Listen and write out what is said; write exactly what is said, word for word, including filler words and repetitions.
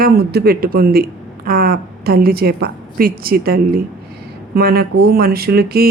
ముద్దు పెట్టుకుంది ఆ తల్లి చేప. పిచ్చి తల్లి, మనకు మనుషులకి.